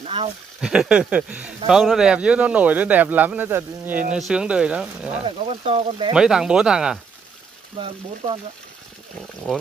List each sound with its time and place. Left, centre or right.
0.0 s a sound: right
0.6 s speech: centre
5.1 s speech: right
6.1 s speech: centre